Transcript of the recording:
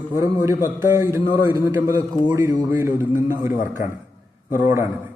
വെറും ഒരു 10, 200 250 കോടി രൂപയിൽ ഒതുങ്ങുന്ന ഒരു വർക്കാണ്, റോഡാണിത്.